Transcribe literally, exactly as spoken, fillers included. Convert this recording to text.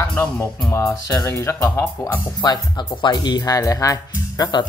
Đó một series rất là hot của Accuphase, Accuphase i hai không hai, rất là.